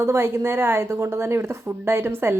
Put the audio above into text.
അത് വൈകുന്നേരം ആയതുകൊണ്ട് തന്നെ ഇവിടുത്തെ ഫുഡ് ഐറ്റംസ്.